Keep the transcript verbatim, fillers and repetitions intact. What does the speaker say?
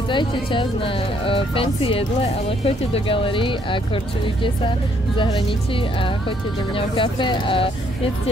Dajte čas na uh, fancy jedle, ale choďte do galérií a korčulujte sa v zahraničí a choďte do Mňau Cafe a jedzte.